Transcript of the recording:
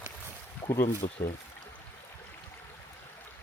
구름버섯.